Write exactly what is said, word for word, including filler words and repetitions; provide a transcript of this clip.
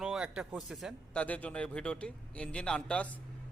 একটা খুঁজতেছেন, তাদের জন্য এই ভিডিওটি। Engine untouch.